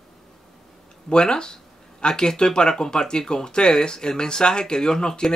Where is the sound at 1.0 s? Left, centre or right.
Left.